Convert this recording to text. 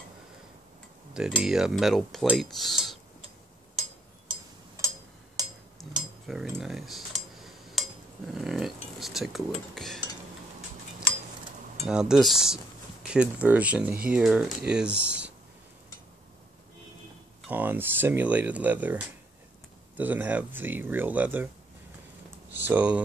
They're the metal plates. Very nice. Alright, let's take a look. Now this kid version here is on simulated leather. Doesn't have the real leather. So